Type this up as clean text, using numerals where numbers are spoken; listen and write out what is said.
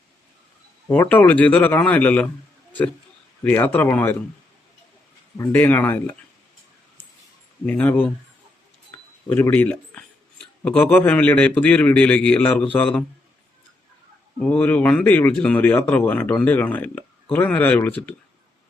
Auto വിളിച്ച് ഇതുവരെ കാണാനില്ലല്ലോ. ഛെ, ഒരു യാത്ര പോകണമായിരുന്നു, വണ്ടിയും കാണാനില്ല. ഇനി എങ്ങനെ പോകും? ഒരു പിടിയില്ല. അപ്പോൾ കോക്കോ ഫാമിലിയുടെ പുതിയൊരു വീഡിയോയിലേക്ക് എല്ലാവർക്കും സ്വാഗതം. ഒരു വണ്ടി വിളിച്ചിരുന്നു, ഒരു യാത്ര പോകാനായിട്ട്. വണ്ടി കാണാനില്ല, കുറേ നേരമായി വിളിച്ചിട്ട്.